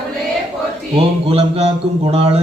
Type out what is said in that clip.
ஓம் குலம் காக்கும் குணாள.